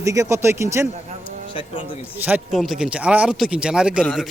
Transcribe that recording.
দিকে কত কিনছেন? 60 পর্যন্ত কিনছি। 60 পর্যন্ত কিনছেন। আর আরো তো কিনছেন আরেক গাড়ি দেখি।